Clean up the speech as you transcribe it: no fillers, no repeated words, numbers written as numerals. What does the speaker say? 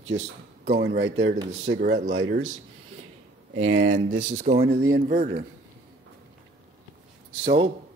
Just going right there to the cigarette lighters. And this is going to the inverter. So